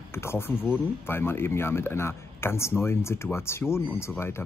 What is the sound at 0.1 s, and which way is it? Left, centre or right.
Speech, left.